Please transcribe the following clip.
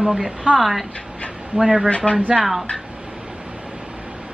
Will get hot whenever it burns out.